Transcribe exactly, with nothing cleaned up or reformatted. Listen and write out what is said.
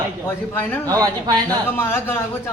હજી ફાઇનલ? હા, હજી final. મારા ઘર આગળ.